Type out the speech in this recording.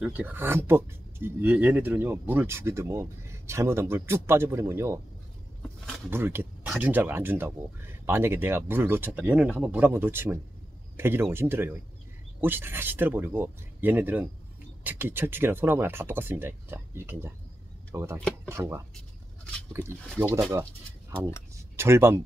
이렇게 흠뻑 얘네들은요, 물을 주게 되면 잘못하면 물 쭉 빠져버리면요, 물을 이렇게 다 준 줄 알고 안 준다고. 만약에 내가 물을 놓쳤다, 얘는 한번 물 한번 놓치면 백일홍은 힘들어요. 꽃이 다 시들어버리고, 얘네들은 특히 철쭉이나 소나무나 다 똑같습니다. 자, 이렇게 이제 여기다 이렇게 담가, 이렇게 여기다가 한 절반.